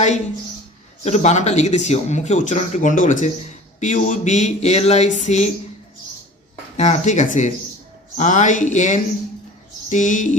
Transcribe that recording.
একটু বানানটা লিখে দিচ্ছি, মুখে উচ্চারণ একটু গন্ডগোল আছে। PUBLIC, হ্যাঁ ঠিক আছে, INTELLIGENCE।